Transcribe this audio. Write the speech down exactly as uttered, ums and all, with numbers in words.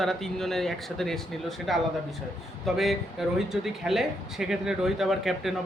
তারা তিনজনে একসাথে রেস্ট নিল, সেটা আলাদা বিষয়। তবে রোহিত যদি খেলে, সেক্ষেত্রে রোহিত আবার ক্যাপ্টেন হবে।